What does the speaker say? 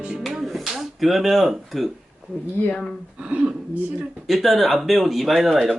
보시면 우리가 그러면 그 EM C를 일단은 안 배운 E minor나 이런.